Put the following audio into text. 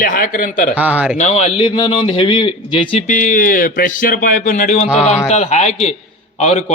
ಹಾಕ್ರಿ ಅಂತಾರ. ಹಾ ಹಾ ರೀ. ನಾವು ಅಲ್ಲಿಂದ ಒಂದು heavy JCB pressure pipe ನಡೆಯುವಂತದ ಅಂತ ಹಾಕಿ ಅವ್ರಿಗೆ.